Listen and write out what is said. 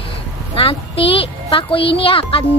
Nanti paku ini akan